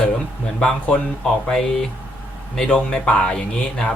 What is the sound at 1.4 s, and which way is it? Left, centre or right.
A man's voice, centre.